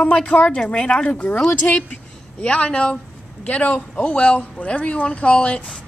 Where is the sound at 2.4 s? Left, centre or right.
Centre.